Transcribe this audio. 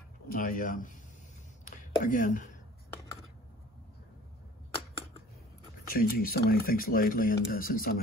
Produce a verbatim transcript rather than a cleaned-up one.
I, um, again, changing so many things lately, and uh, since I'm